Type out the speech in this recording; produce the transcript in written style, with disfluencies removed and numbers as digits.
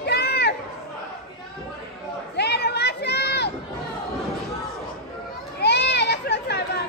Xander, watch out! Yeah, that's what I'm talking about.